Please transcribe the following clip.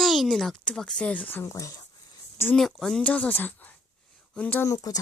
있는 아트박스에서 산 거예요. 눈에 얹어놓고.